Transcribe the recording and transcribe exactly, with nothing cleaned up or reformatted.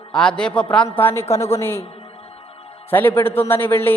ఆ దీప ప్రాంతాన్ని కనుగొని చలి పెడుతుందని వెళ్ళి.